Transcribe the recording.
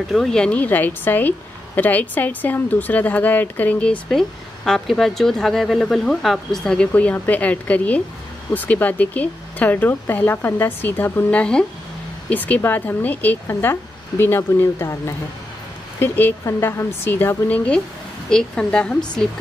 रो यानी right side से हम दूसरा धागा ऐड करेंगे। इस पे आपके पास जो धागा अवेलेबल हो आप उस धागे को यहाँ पे ऐड करिए। उसके बाद देखिए थर्ड रो पहला फंदा सीधा बुनना है। इसके बाद हमने एक फंदा बिना बुने उतारना है, फिर एक फंदा हम सीधा बुनेंगे, एक फंदा हम स्लिप।